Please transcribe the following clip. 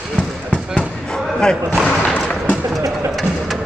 Hi.